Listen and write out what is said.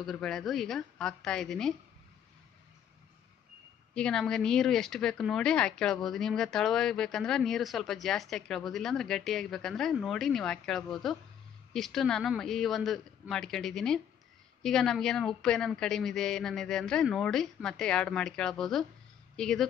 ತೊಗರಿಬೇಳೆದು ಈಗ ಹಾಕ್ತಾಯಿದ್ದೀನಿ. ಈಗ ನಮಗೆ ನೀರು ಎಷ್ಟು ಬೇಕು ನೋಡಿ ಹಾಕ್ಕೊಳ್ಬೋದು. ನಿಮ್ಗೆ ತಳವಾಗಿ ಬೇಕಂದ್ರೆ ನೀರು ಸ್ವಲ್ಪ ಜಾಸ್ತಿ ಹಾಕ್ಕೊಳ್ಬೋದು, ಇಲ್ಲಾಂದ್ರೆ ಗಟ್ಟಿಯಾಗಿ ಬೇಕಂದ್ರೆ ನೋಡಿ ನೀವು ಹಾಕ್ಕೊಳ್ಬೋದು. ಇಷ್ಟು ನಾನು ಈ ಒಂದು ಮಾಡ್ಕೊಂಡಿದ್ದೀನಿ. ಈಗ ನಮಗೇನಾರು ಉಪ್ಪು ಏನಾರು ಕಡಿಮೆ ಇದೆ ಏನೇನಿದೆ ಅಂದರೆ ನೋಡಿ ಮತ್ತೆ ಆ್ಯಡ್ ಮಾಡ್ಕೊಳ್ಬೋದು. ಈಗ ಇದು.